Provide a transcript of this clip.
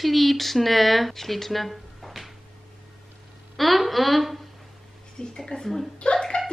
Śliczny, śliczny. Jesteś taka słodziutka.